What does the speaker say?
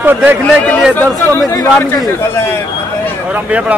को देखने के लिए दर्शकों में दीवानगी। और हम भैया।